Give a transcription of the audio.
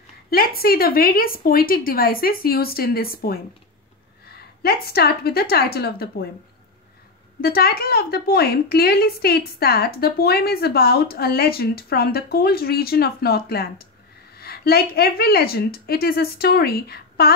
Let's see the various poetic devices used in this poem. Let's start with the title of the poem. The title of the poem clearly states that the poem is about a legend from the cold region of Northland. Like every legend, it is a story passed